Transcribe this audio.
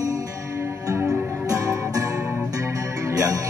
Yang.